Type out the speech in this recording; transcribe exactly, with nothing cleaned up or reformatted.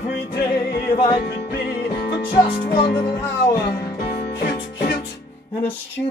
Every day if I could be for just one little hour cute, cute and a stupid.